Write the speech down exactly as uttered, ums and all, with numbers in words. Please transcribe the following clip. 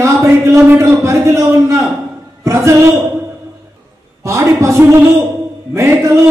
యాభై కిలోమీటర్ల పరిధిలో ఉన్న ప్రజలు పాడి పశువులు, మేకలు.